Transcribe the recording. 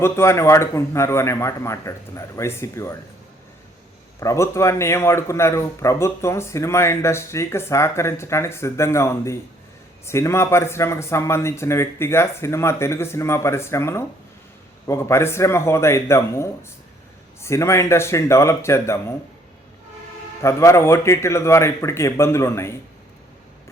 ప్రభుత్వాన్ని వాడుకుంటున్నారు అనే మాట మాట్లాడుతున్నారు వైసీపీ వాళ్ళు. ప్రభుత్వాన్ని ఏం వాడుకున్నారు? ప్రభుత్వం సినిమా ఇండస్ట్రీకి సహకరించడానికి సిద్ధంగా ఉంది. సినిమా పరిశ్రమకు సంబంధించిన వ్యక్తిగా తెలుగు సినిమా పరిశ్రమను ఒక పరిశ్రమ హోదా ఇద్దాము, సినిమా ఇండస్ట్రీని డెవలప్ చేద్దాము, తద్వారా ఓటీటీల ద్వారా ఇప్పటికీ ఇబ్బందులు ఉన్నాయి.